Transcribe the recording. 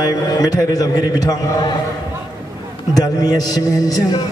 मेथाइ रोजाबगिरि बिथां दालमिया सिमेन्टजों।